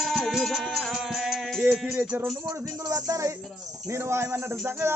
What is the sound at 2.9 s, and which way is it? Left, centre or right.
Speech, right.